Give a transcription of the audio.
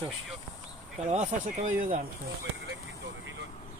Calabazas de cabello de ángel.